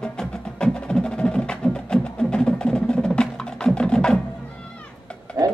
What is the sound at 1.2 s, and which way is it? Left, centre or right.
Wood block, centre.